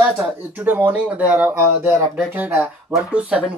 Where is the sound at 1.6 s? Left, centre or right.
Right.